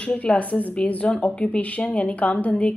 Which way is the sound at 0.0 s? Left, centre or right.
Left.